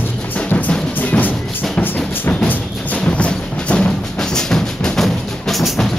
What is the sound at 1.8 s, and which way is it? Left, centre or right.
Music, left.